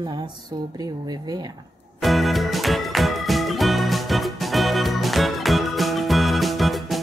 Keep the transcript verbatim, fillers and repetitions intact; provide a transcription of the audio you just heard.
Sobre o E V A.